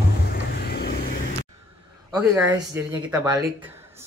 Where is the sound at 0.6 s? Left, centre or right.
Left.